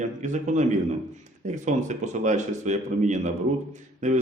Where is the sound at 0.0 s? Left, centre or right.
Right.